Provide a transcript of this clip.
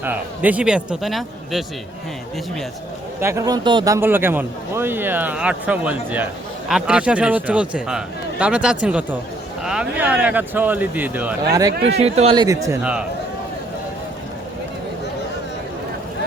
হ্যাঁ। দেশি পেঁয়াজ তো, তাই না? দেশি। হ্যাঁ, দেশি পেঁয়াজ। তো এখন পর্যন্ত দাম বললো কেমন? ওই 800 বলছে। 3800 সর্বোচ্চ বলছে। হ্যাঁ। তো আপনি চাচ্ছেন কত? আমি আর এক 800 হলে দিয়ে দেবো। আর একটু সীমিত বালি দিচ্ছেন। হ্যাঁ।